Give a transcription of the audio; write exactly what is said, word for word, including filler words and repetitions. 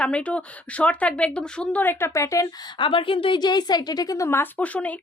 সামনে একটু শর্ট থাকবে, একদম সুন্দর একটা প্যাটার্ন। আবার কিন্তু এই যে এই সাইড, এটা কিন্তু মাঝ পোর্শনে।